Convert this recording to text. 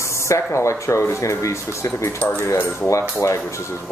Second electrode is going to be specifically targeted at his left leg, which is his